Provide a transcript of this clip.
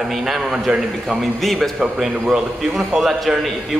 And I'm on my journey becoming the best poker player in the world. If you want to follow that journey, if you